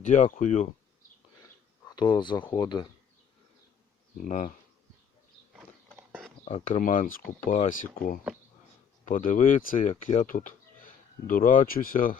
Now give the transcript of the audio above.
Дякую, хто заходить на акерманську пасіку. Подивитися, як я тут дурачуся.